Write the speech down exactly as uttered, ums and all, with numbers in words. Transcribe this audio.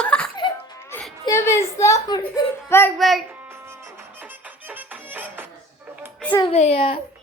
Tövbe estağfurullah. Bak bak. Tövbe ya.